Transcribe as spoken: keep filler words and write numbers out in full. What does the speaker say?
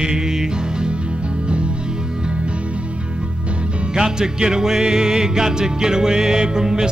Got to get away, got to get away from this.